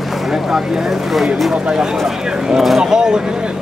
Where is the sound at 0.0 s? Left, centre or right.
Centre.